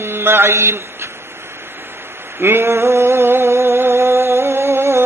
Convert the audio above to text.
معين. نون.